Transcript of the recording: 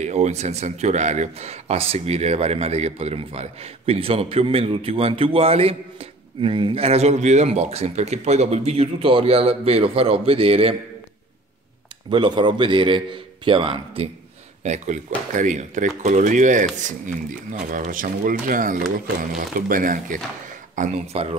O in senso antiorario a seguire le varie maree che potremo fare. Quindi sono più o meno tutti quanti uguali. Era solo il video di unboxing, perché poi dopo il video tutorial ve lo farò vedere più avanti. Eccoli qua, carino, tre colori diversi, quindi no, facciamo col giallo, qualcosa hanno fatto bene anche a non farlo.